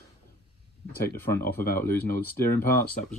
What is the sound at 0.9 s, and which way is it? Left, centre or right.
Speech, left.